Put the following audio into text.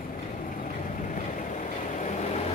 (no speech)